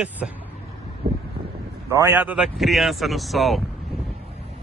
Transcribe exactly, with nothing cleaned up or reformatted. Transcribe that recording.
Dá uma olhada da criança no sol.